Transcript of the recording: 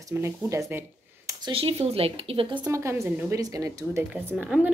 Like, who does that? So she feels like if a customer comes and nobody's gonna do that customer, I'm gonna.